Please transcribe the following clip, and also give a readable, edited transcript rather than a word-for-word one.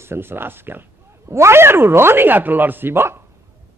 Rascal. Why are you running after Lord Shiva?